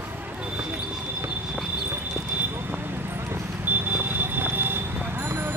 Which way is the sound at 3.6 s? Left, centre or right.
Right.